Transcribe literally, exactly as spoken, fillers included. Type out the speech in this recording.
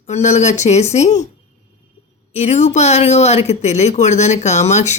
ఉండలుగా చేసి ఇరుగు పొరుగు వారికి తెలియకూడదని కామాక్షి.